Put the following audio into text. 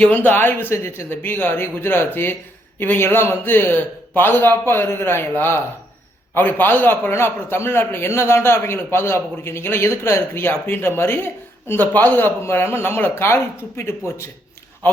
இங்கே வந்து ஆய்வு செஞ்சிச்சு. இந்த பீகாரி, குஜராத்தி இவங்கெல்லாம் வந்து பாதுகாப்பாக இருக்கிறாங்களா? அப்படி பாதுகாப்பு இல்லைன்னா அப்புறம் தமிழ்நாட்டில் என்ன தாண்டா அவங்களுக்கு பாதுகாப்பு கொடுக்க, நீங்களாம் எதுக்குடா இருக்கிறீங்க அப்படின்ற மாதிரி இந்த பாதுகாப்பு மேலாண்மை நம்மளை காரி துப்பிட்டு போச்சு.